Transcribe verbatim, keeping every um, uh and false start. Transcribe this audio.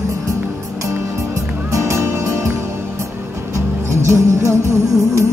언젠가도.